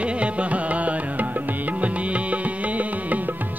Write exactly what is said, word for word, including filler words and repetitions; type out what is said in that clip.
बहारानी money.